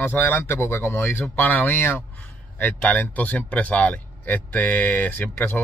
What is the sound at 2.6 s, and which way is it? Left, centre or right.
Speech, left.